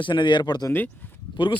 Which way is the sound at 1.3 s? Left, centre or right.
Left.